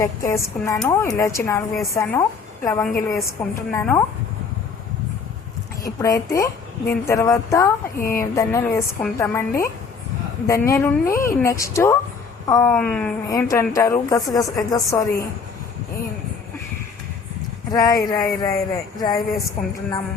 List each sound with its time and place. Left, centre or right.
0.0 s a woman's voice: centre
5.8 s a woman's voice: centre
17.7 s a woman's voice: centre